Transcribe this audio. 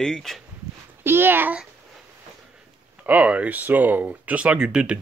Yeah. Alright, so just like you did the